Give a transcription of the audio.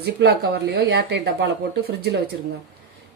Ziploc கவர்லேயோ airtight டப்பாவில் போட்டு ஃப்ரிட்ஜில் வச்சுருங்க.